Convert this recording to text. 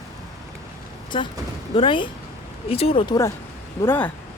자, 노랑이 이쪽으로 돌아. 노랑아.